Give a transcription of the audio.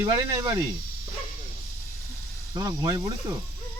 এই বাড়ি না এই বাড়ি? তোমরা ঘুমাই পড়িছো?